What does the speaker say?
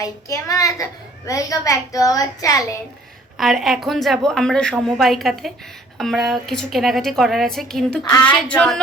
কেমন আছো? Welcome back to our channel. আর এখন যাব আমরা সমবায়িকাতে, আমরা কিছু কেনাকাটি করার আছে, কিন্তু কিসের জন্য?